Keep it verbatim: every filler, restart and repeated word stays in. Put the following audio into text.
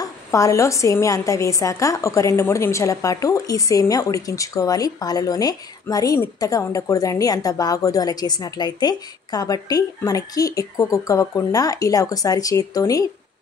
పాలలో సేమియా అంతా వేశాక ఒక రెండు మూడు నిమిషాల పాటు ఈ సేమియా ఉడికించుకోవాలి పాలలోనే. మరీ మెత్తగా ఉండకూడదండి, అంత బాగోదు అలా చేసినట్లయితే. కాబట్టి మనకి ఎక్కువ కుక్ అవ్వకుండా ఇలా ఒకసారి చేత్తోని.